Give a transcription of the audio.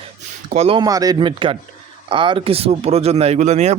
কলম আর admit card, আর কিছু প্রয়োজন নাই। এগুলো নিয়ে।